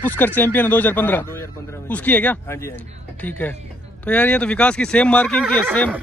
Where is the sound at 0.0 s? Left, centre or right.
Centre.